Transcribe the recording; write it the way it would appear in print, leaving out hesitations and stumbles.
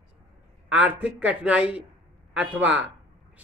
आर्थिक कठिनाई अथवा।